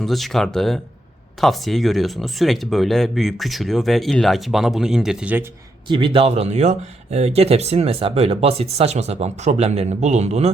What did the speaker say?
Çıkardığı tavsiyeyi görüyorsunuz. Sürekli böyle büyüyüp küçülüyor ve illaki bana bunu indirtecek gibi davranıyor. GetApps'in mesela böyle basit saçma sapan problemlerini bulunduğunu.